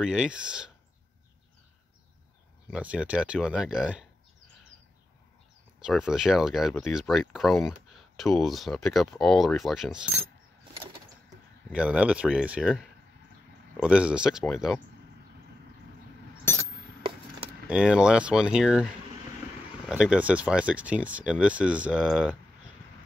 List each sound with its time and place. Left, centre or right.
0.0 s speech: centre
2.7 s speech: centre
5.8 s speech: centre
11.7 s speech: centre
17.0 s wood: right
17.6 s speech: centre
19.9 s speech: centre